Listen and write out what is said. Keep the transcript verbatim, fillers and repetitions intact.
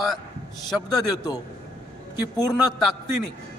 शब्द देतो की पूर्ण ताकदीने.